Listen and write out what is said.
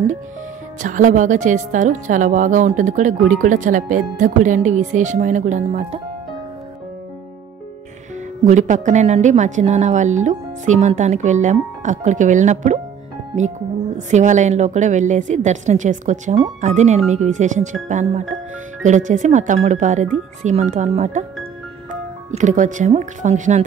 చాలా బాగా చేస్తారు, చాలా బాగా ఉంటుంది కూడా. గుడి కూడా చాలా పెద్ద గుడి అండి, విశేషమైన గుడి అనమాట. గుడి పక్కనేనండి మా చిన్నాన్న వాళ్ళు సీమంతానికి వెళ్ళాము. అక్కడికి వెళ్ళినప్పుడు మీకు శివాలయంలో కూడా వెళ్ళేసి దర్శనం చేసుకొచ్చాము. అది నేను మీకు విశేషం చెప్పాను అనమాట. ఇక్కడ వచ్చేసి మా తమ్ముడు భార్యది సీమంతం అనమాట. ఇక్కడికి వచ్చాము. ఇక్కడ ఫంక్షన్ అంతా.